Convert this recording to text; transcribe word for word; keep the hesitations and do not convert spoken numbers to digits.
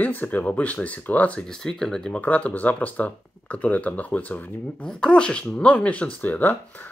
Принципе, в обычной ситуации действительно демократы бы запросто, которые там находятся в, в крошечном, но в меньшинстве, да,